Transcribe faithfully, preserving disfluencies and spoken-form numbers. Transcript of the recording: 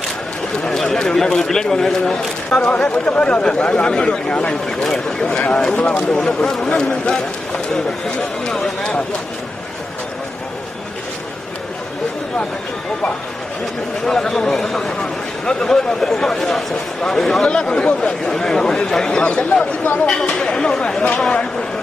கொஞ்சம் பின்னாடி வாங்க. இப்போதான் வந்து உள்ள போயிட்டு.